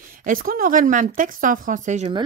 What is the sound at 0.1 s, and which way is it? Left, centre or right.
Speech, right.